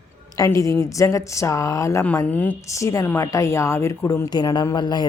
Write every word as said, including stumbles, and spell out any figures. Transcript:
And ఇది నిజంగా చాలా మంచిదనమాట ఈ ఆవిరి కుడుము తినడం వల్ల.